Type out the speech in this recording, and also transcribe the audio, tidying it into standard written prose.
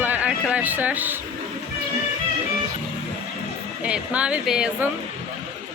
Arkadaşlar. Evet, mavi beyazın.